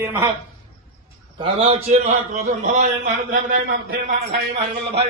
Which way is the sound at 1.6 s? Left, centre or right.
Right.